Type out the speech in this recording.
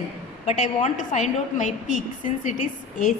But I want to find out my peak since it is AC.